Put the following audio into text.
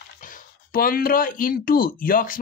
15 into x.